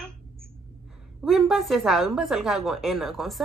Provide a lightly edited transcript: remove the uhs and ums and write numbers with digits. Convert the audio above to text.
Wi, m panse sa, wi, m panse l ka gon 1 an konsa.